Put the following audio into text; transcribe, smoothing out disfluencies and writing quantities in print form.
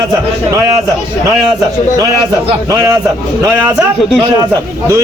9000, 9000, 9000, 9000, 9000, 9000, 9000।